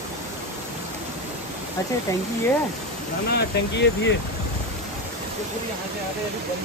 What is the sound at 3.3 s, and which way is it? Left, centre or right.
Speech, left.